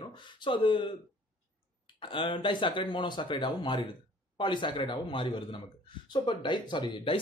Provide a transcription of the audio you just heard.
So அது disaccharide மோனோசாக்கரைடாகவும் மாறிடுது, பாலிசாக்கரைடாகவும் மாறி வருது நமக்கு. ஸோ இப்போ.